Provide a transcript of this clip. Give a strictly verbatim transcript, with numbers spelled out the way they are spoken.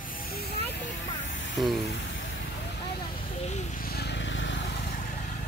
Ừ.